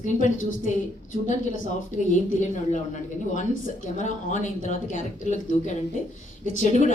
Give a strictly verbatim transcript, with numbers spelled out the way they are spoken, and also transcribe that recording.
Screen పైన చూస్తే చూడడానికి ఇలా సాఫ్ట్గా ఏం తెలియని వాళ్ళ ఉన్నాడు, కానీ once camera on అయిన తర్వాత క్యారెక్టర్లోకి దూకాడంటే ఇక చెడుగుడు.